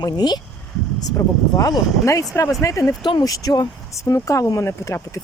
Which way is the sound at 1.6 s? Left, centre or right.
Left.